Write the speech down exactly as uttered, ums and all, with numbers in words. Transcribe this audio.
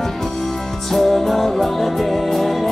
Turn around again.